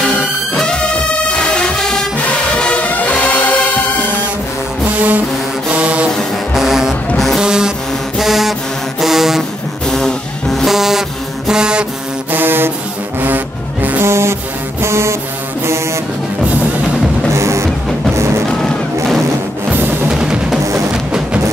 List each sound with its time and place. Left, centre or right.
0.6 s music: centre
4.9 s music: right
5.7 s a sound: right
6.5 s music: centre
9.0 s a sound: centre
9.8 s music: centre
12.3 s foghorn: right
13.9 s music: right
17.3 s music: right
19.7 s music: right
20.1 s music: centre